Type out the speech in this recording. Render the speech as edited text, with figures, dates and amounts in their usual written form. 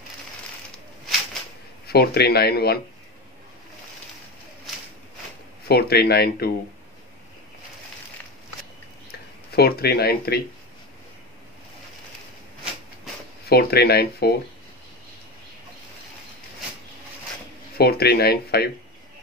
4391, 4392, 4393, 4394, 4395.